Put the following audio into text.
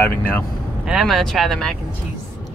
Driving now. And I'm going to try the mac and cheese.